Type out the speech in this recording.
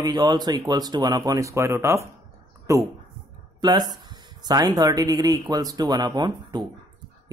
Is also equals to 1 upon square root of 2 plus sin 30 degree equals to 1 upon 2.